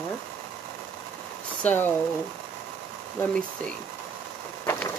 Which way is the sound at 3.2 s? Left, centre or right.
Centre.